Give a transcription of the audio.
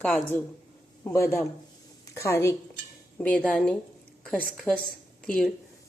काजू, बदाम, खारीक, बेदाणे, खसखस, तीळ.